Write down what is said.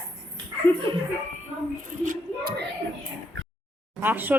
আসল।